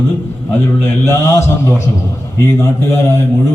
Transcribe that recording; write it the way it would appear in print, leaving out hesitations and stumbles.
അതിലുള്ള എല്ലാ സന്തോഷവും ഈ നാട്ടുകാരായ മുഴുവൻ.